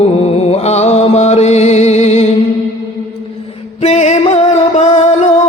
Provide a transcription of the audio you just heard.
আমারে। প্রেমার ভালো।